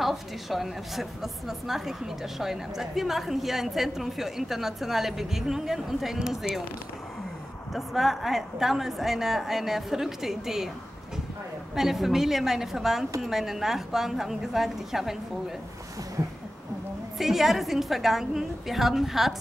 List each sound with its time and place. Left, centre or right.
0.0 s a woman's voice: centre
7.7 s a woman's voice: centre
11.7 s a woman's voice: centre
16.2 s a sound: right
17.2 s a woman's voice: centre